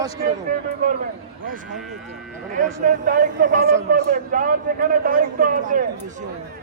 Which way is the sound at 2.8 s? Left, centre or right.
Right.